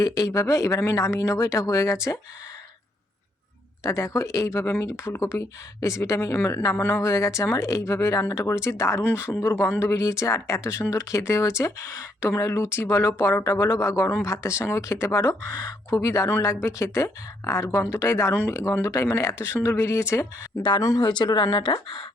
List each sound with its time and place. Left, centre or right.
0.2 s speech: left
3.8 s speech: left
6.3 s a woman's voice: left
7.0 s speech: left
20.6 s speech: left